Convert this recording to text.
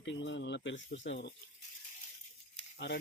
கட்டிங்லாம் நல்லா பெருசு பெருசாக வரும். அரை.